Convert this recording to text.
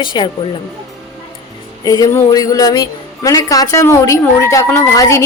Share করলাম। এই যে মৌরিগুলো আমি মানে কাঁচা মৌরিটা এখনো ভাজিনি।